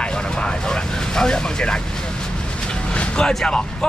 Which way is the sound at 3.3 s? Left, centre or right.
Centre.